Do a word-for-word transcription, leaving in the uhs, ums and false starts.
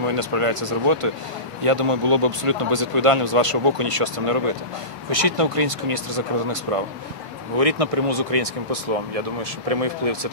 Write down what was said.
Він не справляється з роботою. Я думаю, було б абсолютно безвідповідальним з вашого боку нічого з цим не робити. Пишіть на українського міністра закордонних справ, говоріть напряму з українським послом. Я думаю, що прямий вплив — це.